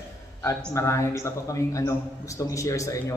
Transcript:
At marami pa po kaming gustong i-share sa inyo.